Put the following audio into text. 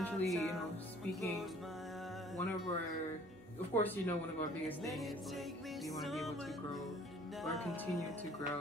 Actually, speaking, one of our, of course, one of our biggest things is like we want to be able to grow or continue to grow.